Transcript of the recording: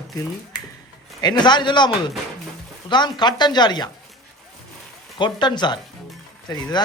என்ன சாரி சொல்லாம இதுதான் கட்டன் சாரியா, கொட்டன் சாரி. சரி, இதுதான்.